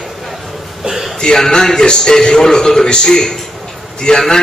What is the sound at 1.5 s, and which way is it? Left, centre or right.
A man's voice, left.